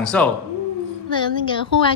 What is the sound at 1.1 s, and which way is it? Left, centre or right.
Speech, centre.